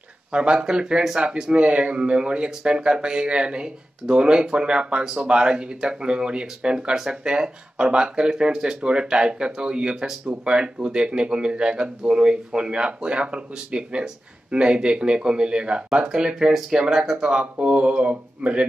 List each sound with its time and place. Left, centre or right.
0.3 s speech: right